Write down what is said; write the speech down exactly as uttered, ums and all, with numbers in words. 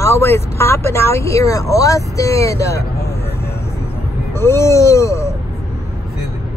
Always popping out here in Austin. Ooh.